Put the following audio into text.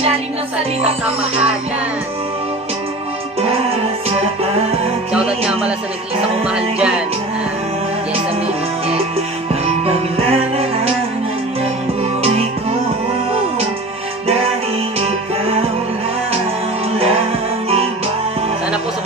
Lalim ng salitang kamahalan. Para sa akin. Shoutout nga pala sa nag-iisa kong mahal dyan. Yes, I mean, yeah. Ang paglalaanan ng buhay ko, dahil ikaw lang, walang iba. Sana po.